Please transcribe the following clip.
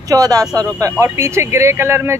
1400 रुपये। और पीछे ग्रे कलर में।